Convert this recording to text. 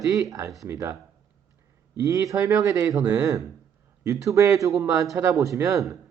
않습니다. 이 설명에 대해서는 유튜브에 조금만 찾아보시면